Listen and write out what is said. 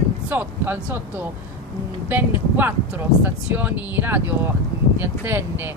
Al sotto ben 4 stazioni radio di antenne.